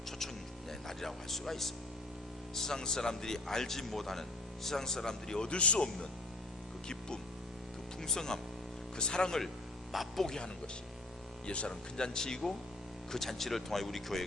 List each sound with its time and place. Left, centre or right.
0.9 s speech: centre; by 6.1 s left
8.0 s speech: centre
9.9 s a man's voice: centre
10.2 s speech: centre
11.4 s speech: left; by 14.3 s centre